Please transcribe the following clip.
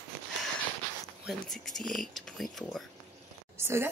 168.4. So that.